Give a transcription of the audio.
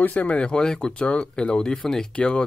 Hoy se me dejó de escuchar el audífono izquierdo.